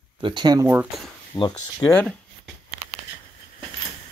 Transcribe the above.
The tin work looks good.